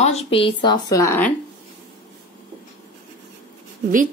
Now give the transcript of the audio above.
Large piece of land which